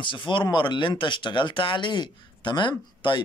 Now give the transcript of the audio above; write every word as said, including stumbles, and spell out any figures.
Transformer اللي انت اشتغلت عليه، تمام؟ طيب.